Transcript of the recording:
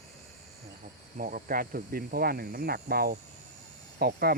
นะครับเหมาะกับการฝึกบินเพราะว่าหนึ่งน้ำหนักเบา ตกก็